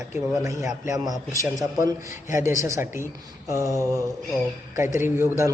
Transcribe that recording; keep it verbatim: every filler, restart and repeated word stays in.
की बाबा नाही, आपल्या महापुरुषांचा पण ह्या देशासाठी काहीतरी योगदान.